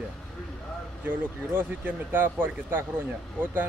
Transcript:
Και ολοκληρώθηκε μετά από αρκετά χρόνια, όταν